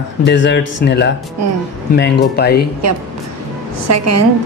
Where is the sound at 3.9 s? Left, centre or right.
Right.